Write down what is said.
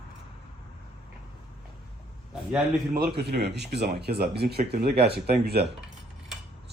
Yani yerli firmaları kötülemiyorum hiçbir zaman. Keza bizim tüfeklerimiz de gerçekten güzel.